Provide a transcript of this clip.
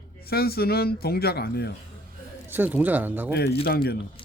센스는 동작 안 해요. 센서 동작 안 한다고? 예, 2단계는.